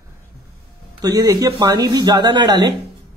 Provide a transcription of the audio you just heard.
तो ये देखिए, पानी भी ज्यादा ना डालें।